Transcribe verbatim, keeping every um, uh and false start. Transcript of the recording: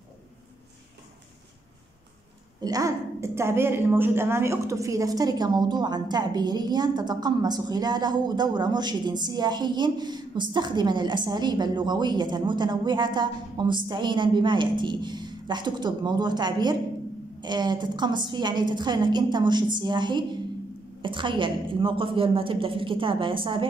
الآن التعبير الموجود أمامي، اكتب في دفترك موضوعا تعبيريا تتقمص خلاله دور مرشد سياحي مستخدما الأساليب اللغوية المتنوعة ومستعينا بما يأتي. راح تكتب موضوع تعبير تتقمص فيه، يعني تتخيل أنك أنت مرشد سياحي. تخيل الموقف قبل ما تبدأ في الكتابة يا سابع.